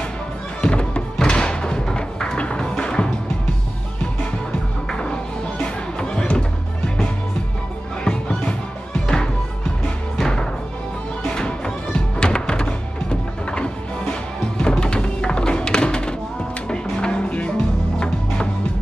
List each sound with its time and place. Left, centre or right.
0.6 s music: centre
1.1 s thump: centre
2.4 s music: centre
4.8 s music: centre
8.0 s music: centre